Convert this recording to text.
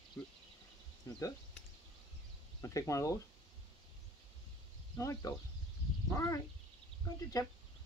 You want this? Want to take one of those? I like those. All right. Got your tip.